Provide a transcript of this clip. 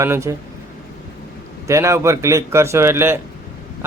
છે. તેના ઉપર ક્લિક કરશો એટલે.